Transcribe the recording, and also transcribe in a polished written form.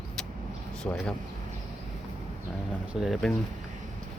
สวยครับ ส่วนใหญ่จะเป็น